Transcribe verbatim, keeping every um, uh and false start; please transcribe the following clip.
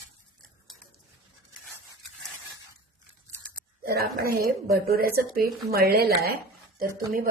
तर आपण हे भटुऱ्याचं पीठ मळलेलं आहे, तर तुम्ही.